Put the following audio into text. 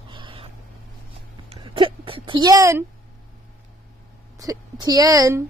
Tien. Tien.